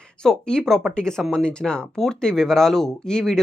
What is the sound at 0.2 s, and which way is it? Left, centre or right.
Speech, centre.